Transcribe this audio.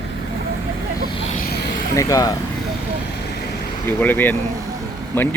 นี่ก็ อยู่บริเวณ เหมือน